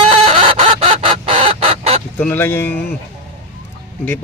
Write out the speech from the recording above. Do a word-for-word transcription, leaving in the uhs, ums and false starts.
Ito na lang yung hindi.